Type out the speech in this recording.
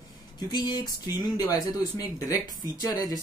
क्योंकि ये एक स्ट्रीमिंग डिवाइस है तो इसमें एक डायरेक्ट फीचर है।